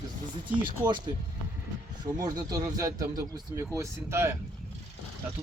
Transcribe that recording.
За ті ж кошти, що можна теж взяти там, допустим, якогось Сінтая, а тут.